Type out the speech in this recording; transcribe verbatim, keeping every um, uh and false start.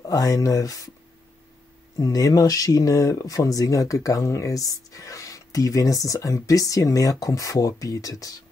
Eine Nähmaschine von Singer gegangen ist, die wenigstens ein bisschen mehr Komfort bietet.